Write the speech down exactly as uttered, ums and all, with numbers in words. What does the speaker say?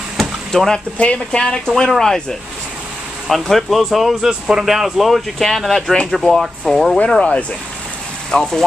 Don't have to pay a mechanic to winterize it. Just unclip those hoses, put them down as low as you can, and that drains your block for winterizing. Alpha one.